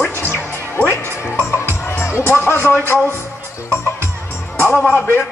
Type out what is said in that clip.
ઉઠ ઉઠ, ઊભો થા જોઈ કહું. હાલો મારા બે.